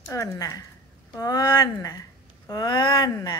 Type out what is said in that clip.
เอิ้นน่ะ เพิ่นน่ะ เพิ่นน่ะ